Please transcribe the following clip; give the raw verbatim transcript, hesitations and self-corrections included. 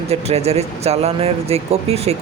যে ট্রেজারি চালানের যে কপি, সেই।